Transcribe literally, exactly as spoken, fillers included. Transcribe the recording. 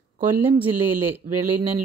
കൊല്ലം ജില്ലയിലെ വെളിനല്ലൂർ.